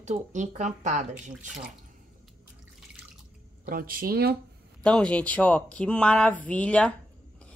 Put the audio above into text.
Encantada, gente, ó. Prontinho. Então, gente, ó, que maravilha.